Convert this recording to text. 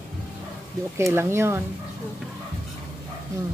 Di okay lang yon.